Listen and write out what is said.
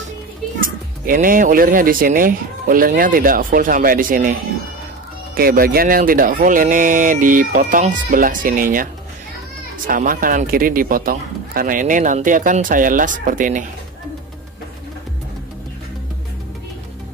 Ini ulirnya di sini, ulirnya tidak full sampai di sini. Oke, bagian yang tidak full ini dipotong sebelah sininya. Sama kanan kiri dipotong, karena ini nanti akan saya las seperti ini.